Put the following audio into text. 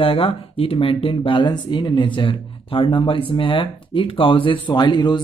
जाएगा, it maintain balance in nature. Third number इसमें है it causes soil erosion.